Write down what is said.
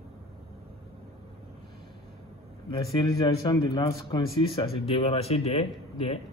La stérilisation de l'anse consiste à se débarrasser des.